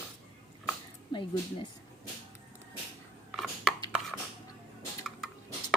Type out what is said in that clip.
My goodness.